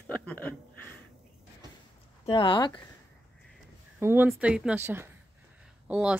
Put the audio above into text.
Так. Вон стоит наша ласточка.